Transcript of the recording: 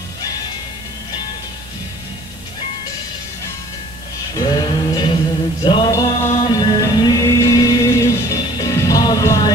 Shreds of our memories are lying.